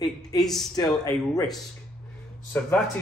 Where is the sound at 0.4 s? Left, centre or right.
Centre.